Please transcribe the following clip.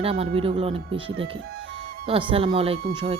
আমার ভিডিওগুলো অনেক বেশি দেখে। তো আসসালামু আলাইকুম সবাই।